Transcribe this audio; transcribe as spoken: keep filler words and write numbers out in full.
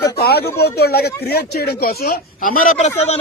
తాగుబోతోళ్ళలాగా create చేయడం కోసం హమారా ప్రసాద్.